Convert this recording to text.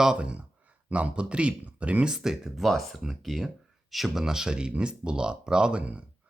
Правильно, нам потрібно перемістити два сірники, щоб наша рівність була правильною.